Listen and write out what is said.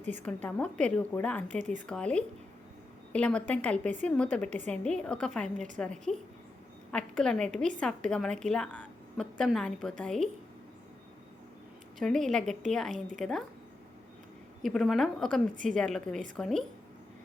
తీసుకుంటామో పెరుగు కూడా అంతే తీసుకోవాలి. ఇలా మొత్తం కలిపేసి మూత పెట్టేసేయండి ఒక 5 మినిట్స్ వరకు. అటుకులు అనేటివి సాఫ్ట్గా మనకి ఇలా మొత్తం నానిపోతాయి. చూడండి, ఇలా గట్టిగా అయింది కదా. ఇప్పుడు మనం ఒక మిక్సీ జార్లోకి వేసుకొని